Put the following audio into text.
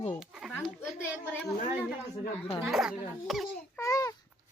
হ্যাঁ।